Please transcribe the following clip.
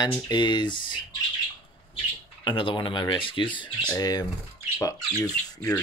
Is another one of my rescues, but you're